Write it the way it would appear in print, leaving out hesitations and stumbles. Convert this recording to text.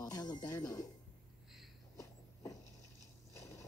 Alabama.